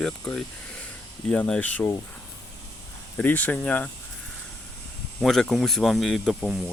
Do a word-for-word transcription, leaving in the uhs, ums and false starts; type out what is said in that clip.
Сіткою. Я знайшов рішення. Може, комусь вам і допоможе.